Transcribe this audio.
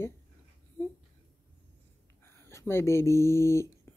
How's my baby?